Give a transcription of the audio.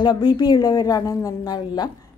BP ഉള്ളവരാണെന്നല്ല.